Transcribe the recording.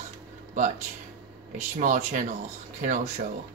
But a small channel can also